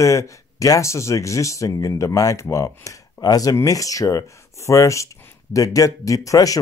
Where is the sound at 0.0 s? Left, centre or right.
Left.